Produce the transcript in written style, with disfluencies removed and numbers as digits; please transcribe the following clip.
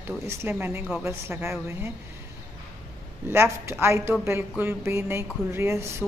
तो इसलिए मैंने गॉगल्स लगाए हुए हैं। लेफ़्ट आई तो बिल्कुल भी नहीं खुल रही है।